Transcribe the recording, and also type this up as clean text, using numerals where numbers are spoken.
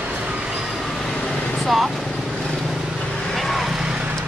Soft.